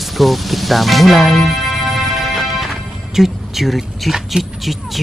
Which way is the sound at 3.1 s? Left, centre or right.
Centre.